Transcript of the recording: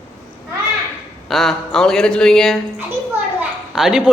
அவங்களுக்கு என்ன சொல்லுவீங்க? அடி போடுவேன். அடி.